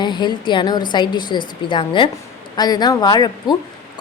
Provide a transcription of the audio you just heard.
ஹெல்த்தியான ஒரு side dish recipe தாங்க. அதுதான் வாழைப்பூ.